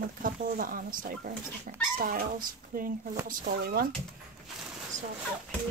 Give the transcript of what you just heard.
With a couple of the Honest diapers, different styles, including her little Scully one. So I've got.